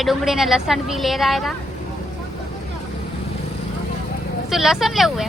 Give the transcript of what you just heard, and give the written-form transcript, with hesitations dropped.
ડુંગળી ને લસણ બી લે રહ્યા. શું લસણ લેવું હે?